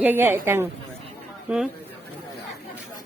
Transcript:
เยอะแยะจัง หืม